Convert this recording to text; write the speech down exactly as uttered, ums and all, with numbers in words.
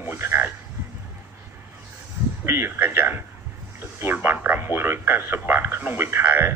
មួយថ្ងៃ។ បៀកាយ៉ាន់ទទួលបានប្រាំមួយរយកៅសិបបាតក្នុងមួយខែ។